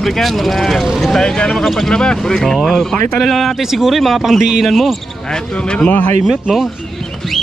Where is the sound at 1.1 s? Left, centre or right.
Centre.